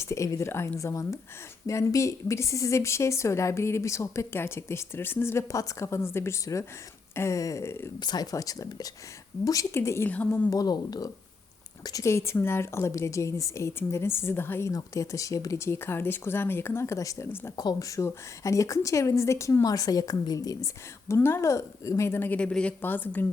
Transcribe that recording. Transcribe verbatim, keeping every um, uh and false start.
Evidir aynı zamanda. Yani bir birisi size bir şey söyler, biriyle bir sohbet gerçekleştirirsiniz ve pat kafanızda bir sürü e, sayfa açılabilir. Bu şekilde ilhamın bol olduğu, küçük eğitimler alabileceğiniz, eğitimlerin sizi daha iyi noktaya taşıyabileceği kardeş, kuzen ve yakın arkadaşlarınızla, komşu, yani yakın çevrenizde kim varsa yakın bildiğiniz, bunlarla meydana gelebilecek bazı